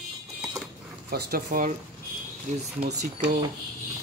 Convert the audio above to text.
First of all, this Mosiko.